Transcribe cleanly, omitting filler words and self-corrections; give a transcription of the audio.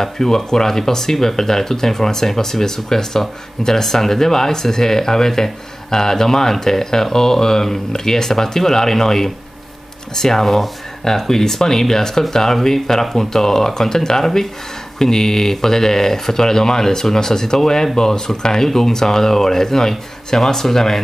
Più accurati possibile per dare tutte le informazioni possibili su questo interessante device. Se avete domande o richieste particolari, noi siamo qui disponibili ad ascoltarvi per appunto accontentarvi. Quindi potete effettuare domande sul nostro sito web o sul canale YouTube, insomma dove volete. Noi siamo assolutamente